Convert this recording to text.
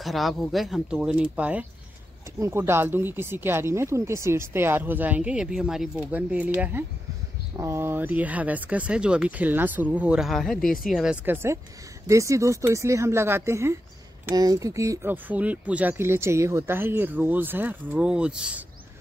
ख़राब हो गए, हम तोड़ नहीं पाए। उनको डाल दूंगी किसी क्यारी में तो उनके सीड्स तैयार हो जाएंगे। ये भी हमारी बोगनवेलिया है और ये हिबिस्कस है जो अभी खिलना शुरू हो रहा है। देसी हिबिस्कस है। देसी दोस्तों इसलिए हम लगाते हैं क्योंकि फूल पूजा के लिए चाहिए होता है। ये रोज़ है, रोज़।